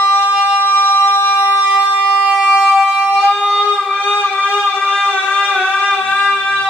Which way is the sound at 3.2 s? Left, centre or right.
Centre.